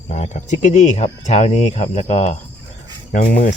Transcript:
มากับชิคกี้ดี้ครับเช้านี้ครับแล้วก็ น้องมืด